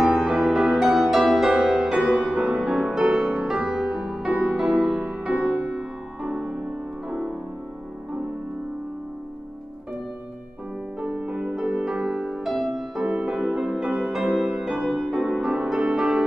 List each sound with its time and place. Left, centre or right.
0.1 s music: centre
11.0 s music: right